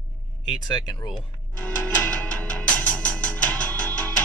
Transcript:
8-second rule.